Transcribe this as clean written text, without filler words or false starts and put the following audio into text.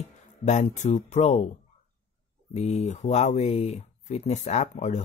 Band 2 Pro, the Huawei Fitness app or the